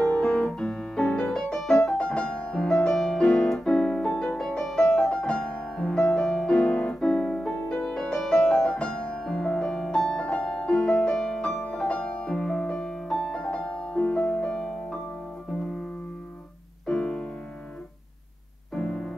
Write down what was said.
(no speech)